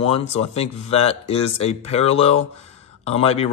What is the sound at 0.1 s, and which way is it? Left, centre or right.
A man's voice, centre.